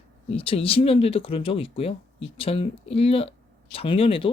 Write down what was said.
2020년도에도 그런 적이 있고요. 2001년 작년에도.